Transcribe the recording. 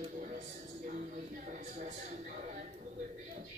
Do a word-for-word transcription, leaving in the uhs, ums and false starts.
Boris was an unwaiting for his rescue party.